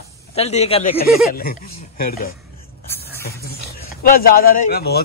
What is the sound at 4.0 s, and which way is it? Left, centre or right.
A man's voice, left.